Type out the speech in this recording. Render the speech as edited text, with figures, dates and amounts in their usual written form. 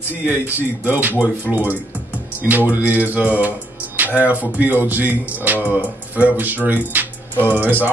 THE, the Boy Floyd. You know what it is, half of POG, Forever Straight. It's an